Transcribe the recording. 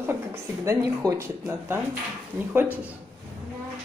Как всегда, не хочет на танцы. Не хочешь? Да.